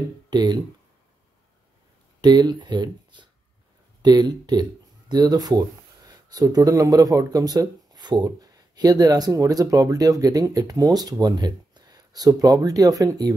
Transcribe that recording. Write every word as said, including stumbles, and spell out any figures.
Tail, tail, head, tail, tail. These are the four. So total number of outcomes are four. Here they are asking what is the probability of getting at most one head. So probability of an event.